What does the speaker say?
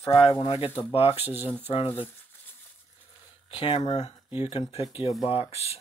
Fry, when I get the boxes in front of the camera, you can pick you a box.